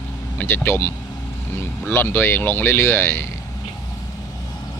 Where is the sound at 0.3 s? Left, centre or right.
Left.